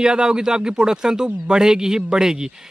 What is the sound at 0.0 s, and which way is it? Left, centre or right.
Speech, right.